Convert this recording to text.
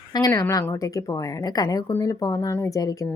അങ്ങനെ നമ്മൾ അങ്ങോട്ടേക്ക് പോയാണ്. കനകക്കുന്നിൽ പോകുന്നതാണ് വിചാരിക്കുന്നത്.